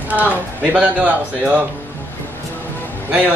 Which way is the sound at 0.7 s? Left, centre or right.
Centre.